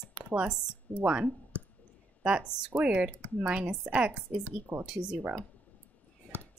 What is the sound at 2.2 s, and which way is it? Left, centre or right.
Speech, centre.